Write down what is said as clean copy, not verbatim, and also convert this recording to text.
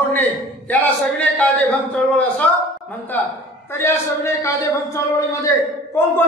मोडणे याला सविनय कायदेभंग चळवळ असं म्हणतात. तर या सविनय कायदेभंग चळवळीमध्ये कोण कोण?